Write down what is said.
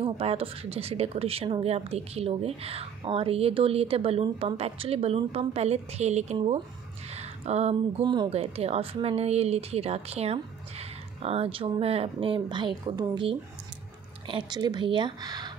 हो पाया तो फिर जैसे डेकोरेशन हो गया आप देख ही लोगे। और ये दो लिए थे balloon pump. Actually balloon pump पहले थे लेकिन वो गुम हो गए थे। और फिर मैंने ये ली थी राखियाँ जो मैं अपने भाई को दूँगी। एक्चुअली भैया।